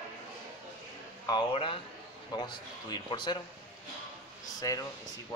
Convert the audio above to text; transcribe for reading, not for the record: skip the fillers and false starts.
Ahora vamos a sustituir por 0. 0 es igual.